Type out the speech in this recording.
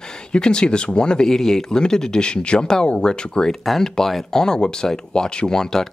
You can see this 1 of 88 limited edition Jump Hour Retrograde and buy it on our website, watchyouwant.com.